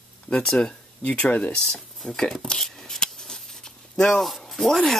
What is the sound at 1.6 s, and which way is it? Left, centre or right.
Speech, centre.